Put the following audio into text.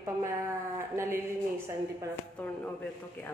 Pa nalilinisan, hindi pa na turn over to kay.